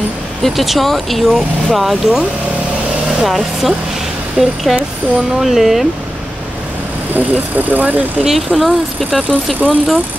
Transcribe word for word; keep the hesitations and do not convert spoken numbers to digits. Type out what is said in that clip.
Detto ciò, io vado verso perché sono le... Non riesco a trovare il telefono, aspettate un secondo.